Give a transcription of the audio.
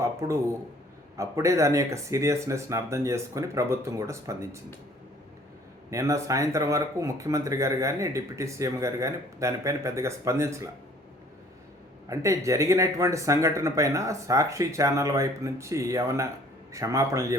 అప్పుడే దాని యొక్క సీరియస్నెస్ని అర్థం చేసుకుని ప్రభుత్వం కూడా స్పందించింది. నిన్న సాయంత్రం వరకు ముఖ్యమంత్రి గారు కానీ డిప్యూటీ సీఎం గారు కానీ దానిపైన పెద్దగా స్పందించలే. అంటే జరిగినటువంటి సంఘటన పైన సాక్షి ఛానల్ వైపు నుంచి ఏమైనా క్షమాపణలు.